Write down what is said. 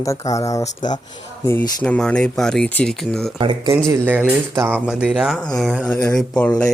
കാലാവസ്ഥാ നിരീക്ഷണമാണ് ഇപ്പോൾ അറിയിച്ചിരിക്കുന്നത്. വടക്കൻ ജില്ലകളിൽ താപനില.